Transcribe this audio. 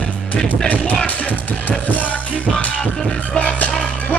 They stay watching. That's why I keep my eyes on this box. I'm